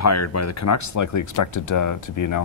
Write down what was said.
Hired by the Canucks, likely expected to be announced.